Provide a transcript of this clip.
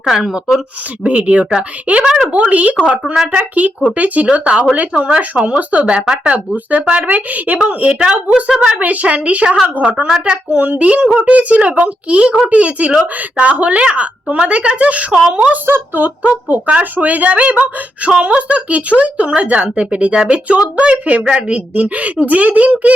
ওঠার মতন ভিডিওটা। এবার বলি ঘটনাটা কি ঘটেছিল, তাহলে তোমরা সমস্ত ব্যাপারটা বুঝতে পারবে এবং এটাও বুঝতে পারবে স্যান্ডি সাহা ঘটনাটা কোন দিন ঘটিয়েছিল এবং কি ঘটিয়েছিল। তাহলে তোমাদের কাছে সমস্ত তথ্য প্রকাশ হয়ে যাবে এবং সমস্ত কিছুই তোমরা জানতে পেরে যাবে। 14ই ফেব্রুয়ারির দিন, যেদিনকে